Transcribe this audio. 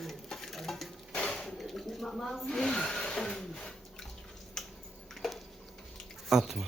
Atma.